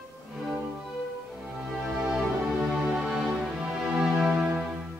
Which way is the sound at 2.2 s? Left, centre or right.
Centre.